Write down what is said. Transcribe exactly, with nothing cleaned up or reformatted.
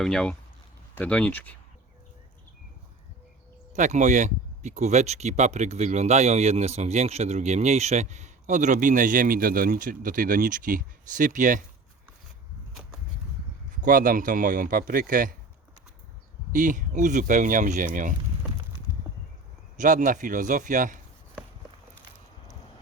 Uzupełniał te doniczki. Tak moje pikóweczki papryk wyglądają. Jedne są większe, drugie mniejsze. Odrobinę ziemi do, doniczy, do tej doniczki sypię. Wkładam tą moją paprykę i uzupełniam ziemią. Żadna filozofia.